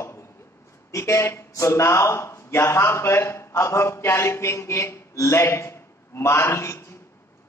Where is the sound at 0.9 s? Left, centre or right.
Left.